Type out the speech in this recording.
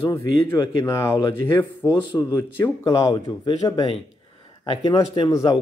Um vídeo aqui na aula de reforço do tio Cláudio. Veja bem, aqui nós temos